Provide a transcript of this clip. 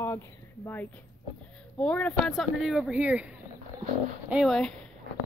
Bike. But we're gonna find something to do over here. Anyway.